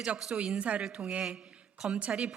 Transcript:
적소 인사를 통해 검찰이.